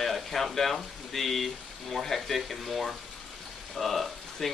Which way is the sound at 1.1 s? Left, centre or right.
Centre.